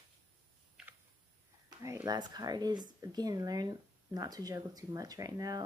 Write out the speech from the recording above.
All right, last card is, again, learn not to juggle too much right now.